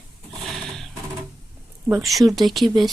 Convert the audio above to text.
Bak şuradaki.